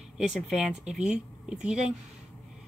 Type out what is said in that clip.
Listen, fans, if you think.